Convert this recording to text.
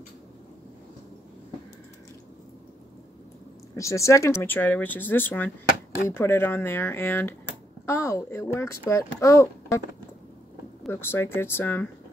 It's the second time we tried it, which is this one. We put it on there, and oh, it works, but oh, looks like it's.